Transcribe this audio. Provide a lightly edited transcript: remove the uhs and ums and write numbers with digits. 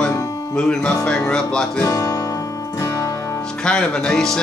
Moving my finger up like this. It's kind of an A7.